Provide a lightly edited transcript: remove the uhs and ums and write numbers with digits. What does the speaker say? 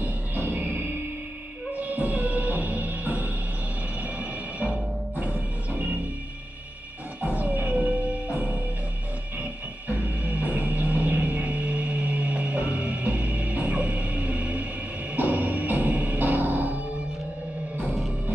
(no speech)